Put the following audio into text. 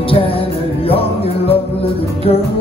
Tan and young and lovely the girl.